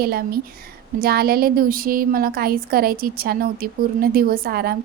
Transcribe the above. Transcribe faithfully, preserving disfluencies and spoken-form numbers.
केला मी. म्हणजे आलेल्या दिवशी मला काहीच करायची इच्छा नव्हती, पूर्ण दिवस आराम.